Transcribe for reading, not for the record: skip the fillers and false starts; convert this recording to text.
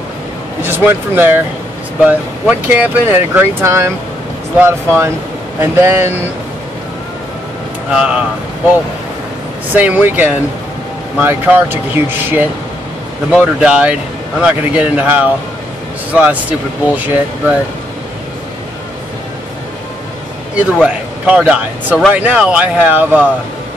It just went from there. But went camping, had a great time. It was a lot of fun. And then, well, same weekend, my car took a huge shit. The motor died. I'm not going to get into how. It's just a lot of stupid bullshit, but either way, car died. So right now I have a